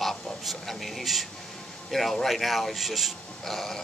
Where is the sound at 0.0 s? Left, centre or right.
Centre.